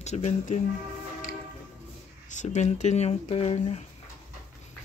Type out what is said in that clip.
17. 17 yung pair niya.